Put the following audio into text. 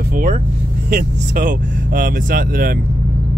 Before, and so it's not that I'm